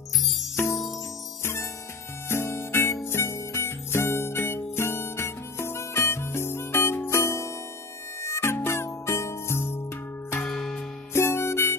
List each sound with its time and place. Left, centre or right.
1.4 s music: left
10.4 s music: centre
11.1 s music: left